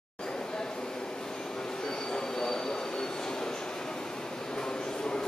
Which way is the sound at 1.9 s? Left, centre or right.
Centre.